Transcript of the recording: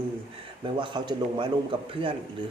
ไม่ว่าเขาจะลงไม้ลงมือกับเพื่อนหรือ